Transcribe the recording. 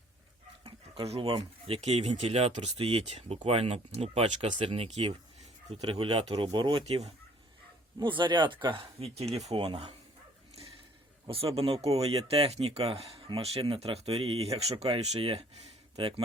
Покажу вам, який вентилятор стоїть. Буквально, ну, пачка сірників. Тут регулятор оборотів. Ну, зарядка від телефона. Особливо у кого є техніка, машини, тракторі, і якщо кажуть, що є, так як.